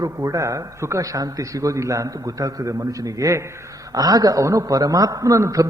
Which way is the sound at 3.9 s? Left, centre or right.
Right.